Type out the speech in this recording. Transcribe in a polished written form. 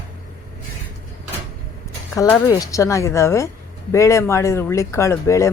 Colour ಎಷ್ಟು ಚೆನ್ನಾಗಿದ್ದಾವೆ. ಬೇಳೆ ಮಾಡಿದರೆ ಹುರುಳಿಕಾಳು ಬೇಳೆ.